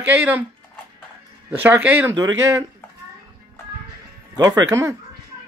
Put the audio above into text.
Ate him. The shark ate him. Do it again. Go for it. Come on.